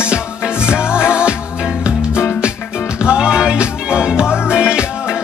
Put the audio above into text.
Officer, are you a warrior?